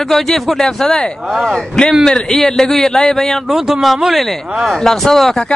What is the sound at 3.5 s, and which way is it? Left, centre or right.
A man's voice, centre.